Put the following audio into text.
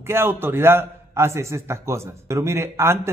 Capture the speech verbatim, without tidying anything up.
¿Qué autoridad haces estas cosas? Pero mire, antes